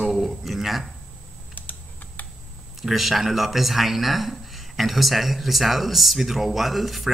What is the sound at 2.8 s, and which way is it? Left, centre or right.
Speech, centre.